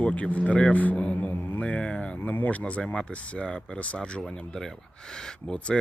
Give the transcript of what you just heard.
Років дерев, ну, не можна займатися пересаджуванням дерева, бо це.